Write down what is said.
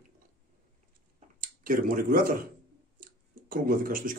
Терморегулятор. Круглая такая штучка.